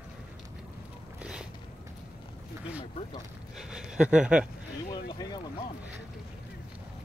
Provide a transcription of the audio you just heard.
You've been my bird dog. You wanted to hang out with Mom.